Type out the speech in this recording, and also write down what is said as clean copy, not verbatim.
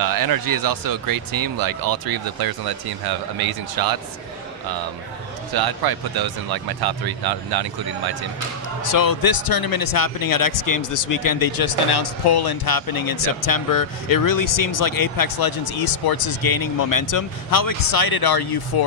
NRG is also a great team. Like, all three of the players on that team have amazing shots. So I'd probably put those in like my top three, not including my team. So this tournament is happening at XGames this weekend. They just announced Poland happening in September. It really seems like Apex Legends esports is gaining momentum. How excited are you for